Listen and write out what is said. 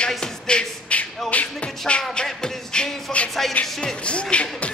Nice as this. Yo, this nigga trying to rap with his jeans fucking tight as shit.